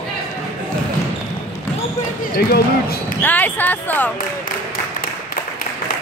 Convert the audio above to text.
There you go, Luch. Nice hustle.